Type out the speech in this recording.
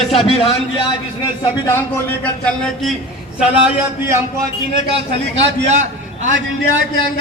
संविधान दिया, जिसने संविधान को लेकर चलने की सलाहियत दी, हमको आज जीने का सलीका दिया। आज इंडिया के अंदर।